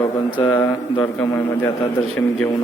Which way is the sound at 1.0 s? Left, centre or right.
Centre.